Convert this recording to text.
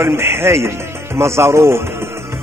المحاين ما زاروه.